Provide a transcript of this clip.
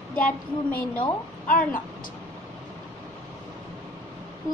that you may know or not.